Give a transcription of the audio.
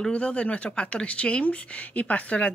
Saludo de nuestros pastores James y pastora.